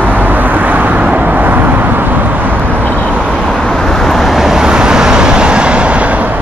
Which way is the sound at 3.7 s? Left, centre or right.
Centre.